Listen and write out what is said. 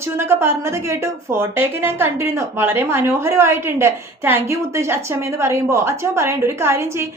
എന്നൊക്കെ പറഞ്ഞത് കേട്ടു. ഫോട്ടോയൊക്കെ ഞാൻ കണ്ടിരുന്നു, വളരെ മനോഹരമായിട്ടുണ്ട്. Thank you മുത്തശ്ശി അച്ഛമ്മ എന്ന് പറയുമ്പോൾ അച്ഛൻ പറയണ്ട, ഒരു കാര്യം ചെയ്,